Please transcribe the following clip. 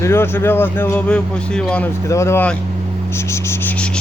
Сереж, щоб я вас не ловив по всій Івановській. Давай, давай.